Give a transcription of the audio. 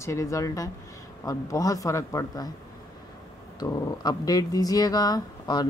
अच्छे रिज़ल्ट हैं और बहुत फ़र्क पड़ता है। तो अपडेट दीजिएगा और।